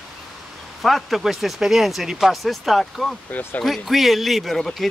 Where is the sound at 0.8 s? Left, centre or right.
Centre.